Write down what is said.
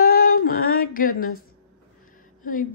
Oh my goodness. I